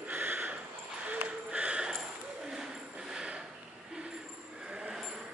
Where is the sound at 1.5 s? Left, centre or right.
Right.